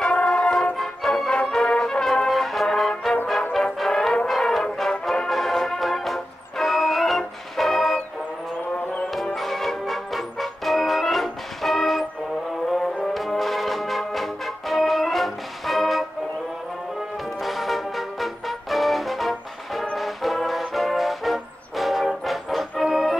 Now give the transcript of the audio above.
(no speech)